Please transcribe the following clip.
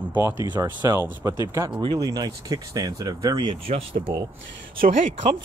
Bought these ourselves, but they've got really nice kickstands that are very adjustable. So hey, come